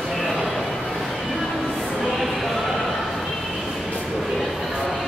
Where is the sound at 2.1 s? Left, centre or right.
Centre.